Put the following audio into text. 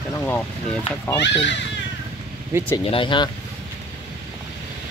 Cho nó ngọt thì em sẽ có một cái vít chỉnh ở đây ha.